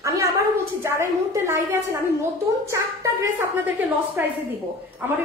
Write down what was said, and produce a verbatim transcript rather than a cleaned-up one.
আমি আবারও বলছি, যারা এই মুহূর্তে লাইভে আছেন, আমি নতুন চারটা ড্রেস আপনাদেরকে লস প্রাইসে দিব। আমার।